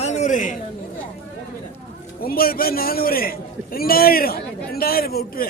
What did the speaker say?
400, 9 பேர் 400, 2000, 2000 விட்டுரு.